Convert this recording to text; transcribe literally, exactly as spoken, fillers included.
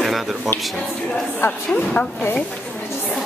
Another option. Option? Okay.